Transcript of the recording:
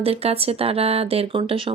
আমাদের কাছে তারা 1.5 ঘন্টা।